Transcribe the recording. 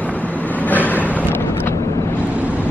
(no speech)